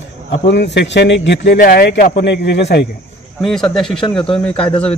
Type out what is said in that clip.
आपण शैक्षणिक घेतलेले आहे की आपण एक व्यावसायिक आहे? मी सध्या शिक्षण घेतोय. मी कायद्याचा.